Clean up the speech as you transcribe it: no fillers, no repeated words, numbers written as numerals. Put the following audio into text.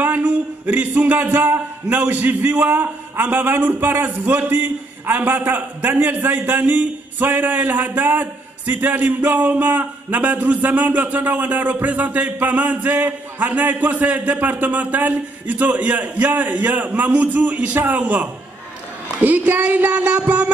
Vanu risungadza na ujiviwa amba vanu ripara zivoti, amba Daniel Zaidani, Swaira El Haddad, Siti Ali Mdohoma na Badru Zaman ndo watsonda wanda représenter Pamandze harina i conseil départemental itso ya Mamoudzou, insha Allah. Ikailala.